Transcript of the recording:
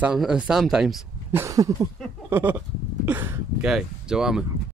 Sometimes. Okej, działamy.